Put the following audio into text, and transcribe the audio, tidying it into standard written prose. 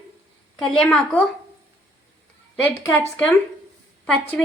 కళ్యామాకు, red capsicum, పచ్చిమిర్చి.